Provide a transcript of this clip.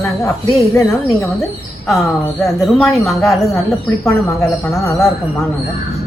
அப்படியே இல்லைனாலும் நீங்கள் வந்து அந்த ருமானி மாங்காய் அல்லது நல்ல புளிப்பான மாங்காயில் பண்ணால் நல்லா இருக்குமானாங்க.